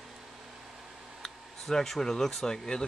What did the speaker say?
This is actually what it looks like. It looks